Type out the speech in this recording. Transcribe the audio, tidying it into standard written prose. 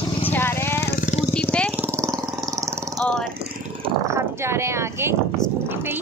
पीछे आ रहे हैं स्कूटी पे और हम जा रहे हैं आगे स्कूटी पे ही।